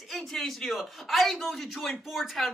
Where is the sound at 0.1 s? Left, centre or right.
Centre.